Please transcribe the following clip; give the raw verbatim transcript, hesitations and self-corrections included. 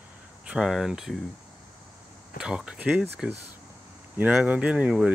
trying to talk to kids, 'cause you're not gonna get anywhere.